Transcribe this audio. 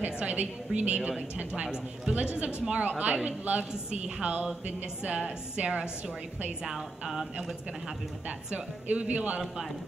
Okay, sorry, they renamed it like 10 times. But Legends of Tomorrow, I would love to see how the Nyssa Sara story plays out and what's going to happen with that. So it would be a lot of fun.